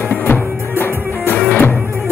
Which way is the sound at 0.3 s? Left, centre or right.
Left.